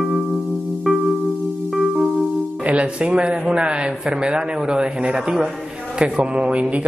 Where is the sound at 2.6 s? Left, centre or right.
Right.